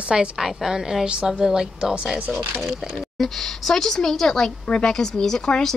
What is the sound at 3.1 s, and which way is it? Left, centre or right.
Speech, centre.